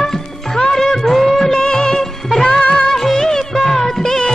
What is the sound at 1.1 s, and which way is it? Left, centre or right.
Music of bollywood, centre.